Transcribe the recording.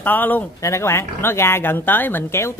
To luôn. Đây nè các bạn, nó ra gần tới mình kéo.